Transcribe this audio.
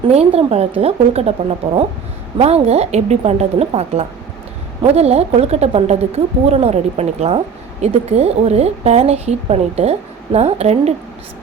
நேந்திரம் பழத்தில் கொழுக்கட்டை பண்ண போகிறோம். வாங்க எப்படி பண்ணுறதுன்னு பார்க்கலாம். முதல்ல கொழுக்கட்டை பண்ணுறதுக்கு பூரணம் ரெடி பண்ணிக்கலாம். இதுக்கு ஒரு பேனை ஹீட் பண்ணிவிட்டு நான் 2